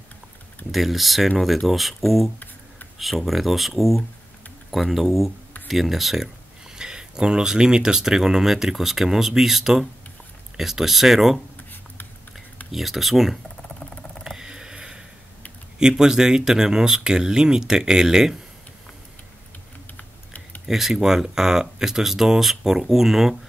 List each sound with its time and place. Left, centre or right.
0.7 s speech: centre
12.7 s speech: centre
13.6 s mouse: centre
14.2 s a sound: centre
15.8 s speech: centre
20.0 s typing: left
20.6 s speech: centre